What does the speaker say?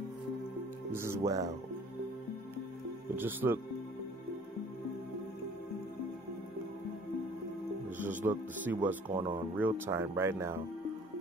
This is wild. But just look. Let's just look to see what's going on real time right now.